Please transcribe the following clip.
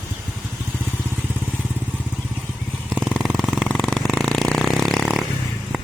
(no speech)